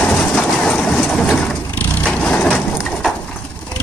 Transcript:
(no speech)